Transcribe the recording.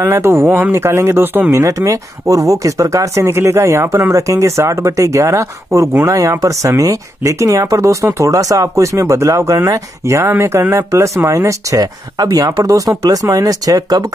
है तो वो हम निकालेंगे दोस्तों मिनट में, और वो किस प्रकार से निकलेगा, यहाँ पर हम रखेंगे 60/11 और गुणा यहाँ पर समय। लेकिन यहाँ पर दोस्तों थोड़ा सा आपको इसमें बदलाव करना है, यहाँ हमें करना है ±6। अब यहाँ पर दोस्तों ±6 कब